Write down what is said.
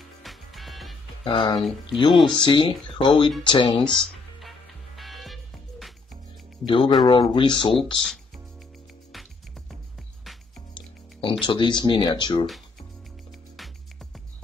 And you will see how it changes the overall results onto this miniature.